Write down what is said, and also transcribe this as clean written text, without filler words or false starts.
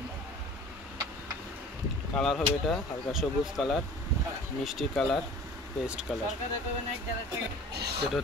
Colour হবে এটা হালকা সবুজ কালার, মিষ্টি colour, paste colour. এটা।